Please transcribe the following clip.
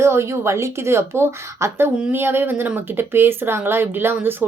ஐயோ வலிக்குது, அப்போது அத்தை உண்மையாகவே வந்து நம்மக்கிட்ட பேசுகிறாங்களா, இப்படிலாம் வந்து.